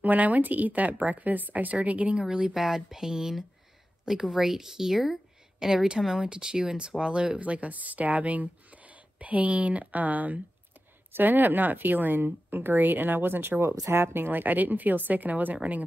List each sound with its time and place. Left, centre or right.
0.0 s speech: right
2.2 s speech: centre